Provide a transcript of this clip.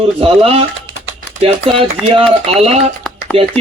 झाला, त्याचा GR आला, त्याची.